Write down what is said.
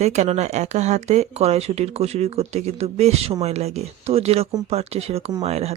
কেননা একা হাতে কড়াইশুঁটির কচুরি করতে কিন্তু বেশ সময় লাগে। তো যেরকম পারছে সেরকম মায়ের হাতে।